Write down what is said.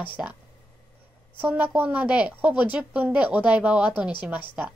した。そんなこんなでほぼ10分でお台場を後にしました。